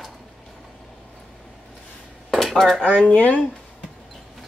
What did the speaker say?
Our onion.